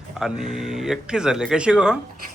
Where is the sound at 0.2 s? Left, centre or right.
Centre.